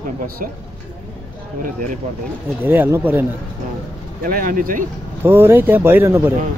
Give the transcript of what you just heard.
बस्छ, थोरै, धेरै पर्दैन। ए, धेरै हाल्नु परेन। यसलाई अनि चाहिँ थोरै त्यहाँ भइरहनु पर्यो।